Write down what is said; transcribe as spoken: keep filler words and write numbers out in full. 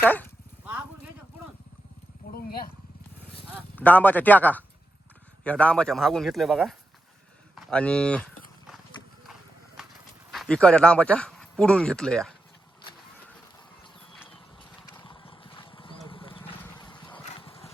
काय? पुढून घ्या. डांबाच्या ट्याका, या डांबाच्या मागून घेतले बघा आणि इकडल्या डांबाच्या पुढून घेतलं या.